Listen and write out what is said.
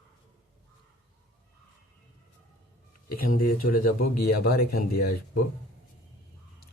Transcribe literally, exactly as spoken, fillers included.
এখান দিয়ে চলে যাব, গিয়ে আবার এখান দিয়ে আসবো।